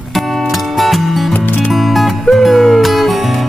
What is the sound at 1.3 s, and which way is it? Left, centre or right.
Music, left.